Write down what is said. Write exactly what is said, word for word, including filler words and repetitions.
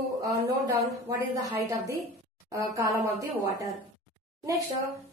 Uh, note down what is the height of the uh, column of the water. Next, uh,